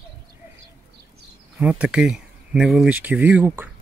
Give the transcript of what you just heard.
Ось такий невеличкий відгук.